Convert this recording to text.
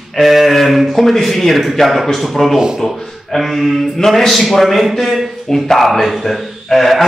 Come definire più che altro questo prodotto? Non è sicuramente un tablet,